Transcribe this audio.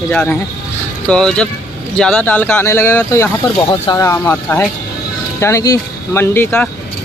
जा रहे हैं। तो जब ज़्यादा डाल का आने लगेगा तो यहाँ पर बहुत सारा आम आता है, यानी कि मंडी का।